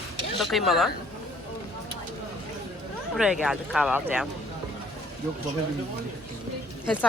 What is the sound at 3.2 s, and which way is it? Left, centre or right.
Speech, centre.